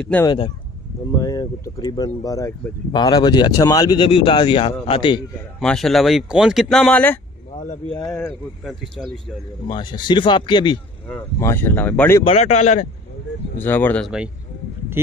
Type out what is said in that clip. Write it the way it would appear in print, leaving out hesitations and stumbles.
कितने बजे तक? हम आए हैं तकरीबन 12-1 बजे। 12 बजे। अच्छा, माल भी जब उतार दिया आप आते। माशाल्लाह भाई। कौन कितना माल है? माल अभी आया है कोई 35-40 जानवर। माशा सिर्फ आपके अभी? हाँ। माशाल्लाह भाई, बड़ा ट्रालर है, ज़बरदस्त भाई।